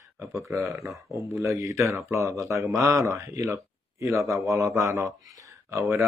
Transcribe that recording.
ပကြၢး အိၣ်မူလၢအဂ့ၤကတၢၢ်နီၤ ပျီလီၤသးတၢ်ကမၣ်နီၤ အ့ၣ်လိာ်သးဝးလိာ်သးနီၤ အဝဲဒၣ်